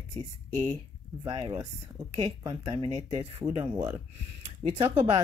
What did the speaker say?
A virus, okay? Contaminated food and water. We talk about